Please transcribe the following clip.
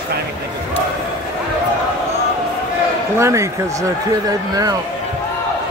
Time you think is left? Plenty, because the kid isn't out.